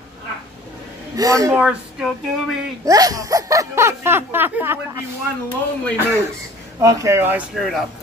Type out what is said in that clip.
One more Skidooby. You would be one lonely moose. Okay, well, I screwed up.